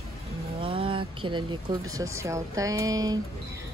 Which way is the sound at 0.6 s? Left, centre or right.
Centre.